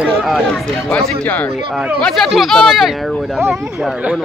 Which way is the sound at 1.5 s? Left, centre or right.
Centre.